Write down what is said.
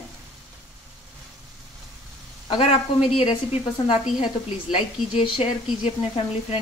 अगर आपको मेरी ये रेसिपी पसंद आती है तो प्लीज़ लाइक कीजिए, शेयर कीजिए अपने फैमिली फ्रेंड।